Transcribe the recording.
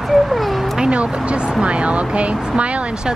I know, but just smile, okay? Smile and show